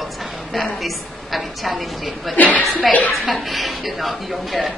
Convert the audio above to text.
And that is a bit challenging, but I expect, younger.